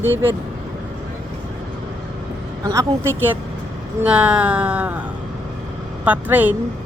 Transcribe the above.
David. Ang akong ticket nga pa-train.